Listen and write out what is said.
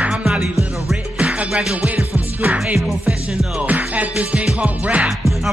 I'm not illiterate. I graduated from school, a professional at this game called rap.